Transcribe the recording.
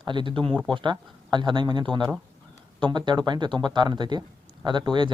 ಅಲ್ಲಿ ಇದ್ದಿದ್ದು ಮೂರು ಪೋಸ್ಟ, ಅಲ್ಲಿ 15 ಮಂದಿನ ತೊಗೊಂಡಾರು. 92.96 ಅಂತೈತಿ. ಅದು 2A.